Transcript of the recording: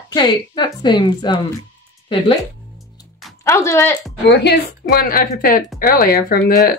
Okay, that seems fiddly. I'll do it. Well, here's one I prepared earlier from the